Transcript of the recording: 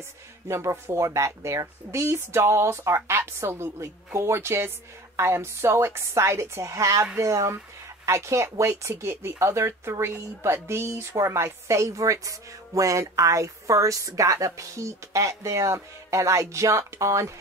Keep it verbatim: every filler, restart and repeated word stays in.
Number four back there. These dolls are absolutely gorgeous. I am so excited to have them. I can't wait to get the other three, but these were my favorites when I first got a peek at them, and I jumped on.